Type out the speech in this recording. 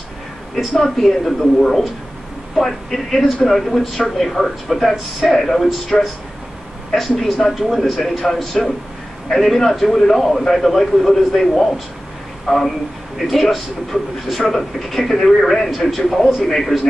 It's not the end of the world, but it would certainly hurt. But that said, I would stress S&P is not doing this anytime soon. And they may not do it at all. In fact, the likelihood is they won't. It's just sort of a kick in the rear end to policymakers now.